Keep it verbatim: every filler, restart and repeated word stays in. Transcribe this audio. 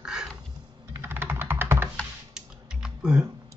뭐예요?